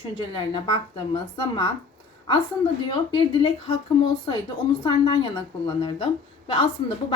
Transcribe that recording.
Düşüncelerine baktığımız zaman aslında diyor, bir dilek hakkım olsaydı onu senden yana kullanırdım ve aslında bu